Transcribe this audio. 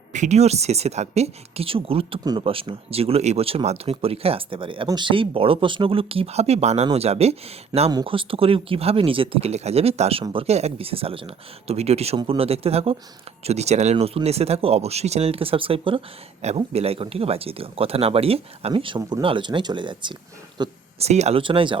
ভিডিওর শেষে থাকবে কিছু গুরুত্বপূর্ণ প্রশ্ন, যেগুলো এবছর মাধ্যমিক পরীক্ষায় আসতে পারে, এবং সেই বড় প্রশ্নগুলো কিভাবে বানানো যাবে, না মুখস্থ করেও কিভাবে নিজের থেকে লেখা যাবে তার সম্পর্কে এক বিশেষ আলোচনা। তো ভিডিওটি সম্পূর্ণ দেখতে থাকো। যদি চ্যানেলে নতুন এসে থাকো অবশ্যই চ্যানেলটিকে সাবস্ক্রাইব করো এবং বেল আইকনটিকে বাজিয়ে দিও। কথা না বাড়িয়ে আমি সম্পূর্ণ আলোচনায় চলে যাচ্ছি। তো সেই আলোচনায় যাওয়ার